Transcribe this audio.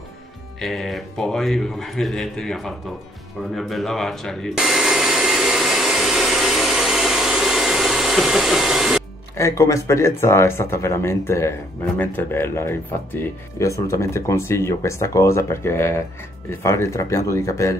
E poi, come vedete, mi ha fatto con la mia bella faccia lì. E come esperienza è stata veramente, veramente bella. Infatti io assolutamente consiglio questa cosa, perché il fare il trapianto di capelli.